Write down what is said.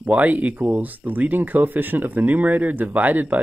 Y equals the leading coefficient of the numerator divided by